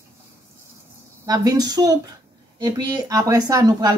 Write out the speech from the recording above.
L ap vin soup. Epi apre sa, nou pral.